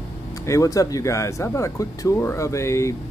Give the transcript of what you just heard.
Hey, what's up, you guys? How about a quick tour of a